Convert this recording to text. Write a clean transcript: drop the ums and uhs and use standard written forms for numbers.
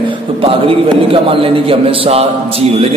तो पागड़ी की वैल्यू क्या मान लेनी कि हमेशा जीरो। लेकिन।